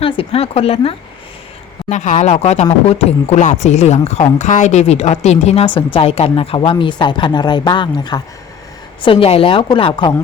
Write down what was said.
55 คนแล้วนะ นะคะ เราก็จะมาพูดถึงกุหลาบสีเหลืองของค่ายเดวิดออสตินที่น่าสนใจกันนะคะ ว่ามีสายพันธุ์อะไรบ้างนะคะ ส่วนใหญ่แล้วกุหลาบของ